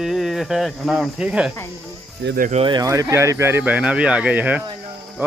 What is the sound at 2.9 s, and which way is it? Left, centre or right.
Speech, right.